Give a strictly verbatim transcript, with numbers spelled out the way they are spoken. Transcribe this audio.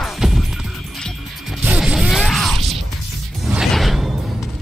(no speech)